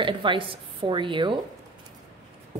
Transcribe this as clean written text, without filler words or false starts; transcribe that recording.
Advice for you.